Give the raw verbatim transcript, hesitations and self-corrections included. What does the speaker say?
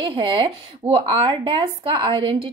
है वो are dash का आइडेंटिटी।